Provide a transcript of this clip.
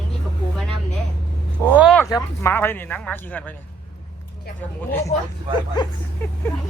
มีกระปูมานำเด้ โอ้แคบหมาไปนี่หนังหมาขี้เงินไปนี่แคบหมูติ